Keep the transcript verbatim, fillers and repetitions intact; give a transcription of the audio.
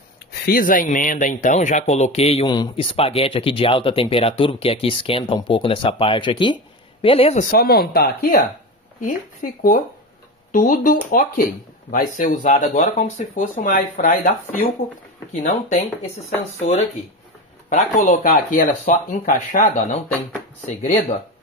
Fiz a emenda então, já coloquei um espaguete aqui de alta temperatura, porque aqui esquenta um pouco nessa parte aqui. Beleza, só montar aqui, ó, e ficou tudo ok. Vai ser usado agora como se fosse uma air fry da Philco, que não tem esse sensor aqui. Para colocar aqui, ela é só encaixada, ó, não tem segredo, ó.